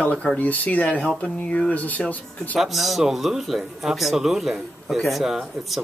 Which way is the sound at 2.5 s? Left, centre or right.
Centre.